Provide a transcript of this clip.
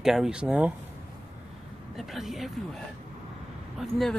Gary snail. They're bloody everywhere. I've never